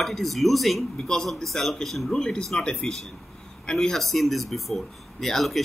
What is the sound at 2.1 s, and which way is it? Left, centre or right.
Speech, centre.